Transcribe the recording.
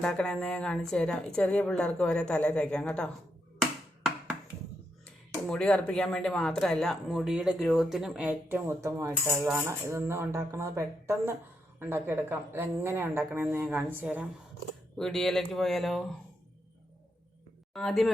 ഉണ്ടാക്കണമെന്ന് ഞാൻ കാണിച്ചു തരാം. ചെറിയ പിള്ളേർക്ക് വരെ തലയിൽ തേക്കാം കേട്ടോ. മുടി കറുപ്പിക്കാൻ വേണ്ടി മാത്രമല്ല, മുടിയുടെ ഗ്രോത്തിനും ഏറ്റവും ഉത്തമമായിട്ടുള്ളതാണ്. ഇതൊന്ന് ഉണ്ടാക്കണത് പെട്ടെന്ന് ഉണ്ടാക്കിയെടുക്കാം. ഇതെങ്ങനെയാണ് ഉണ്ടാക്കണമെന്ന് ഞാൻ കാണിച്ചു തരാം. വീഡിയോയിലേക്ക് പോയാലോ? ആദ്യം.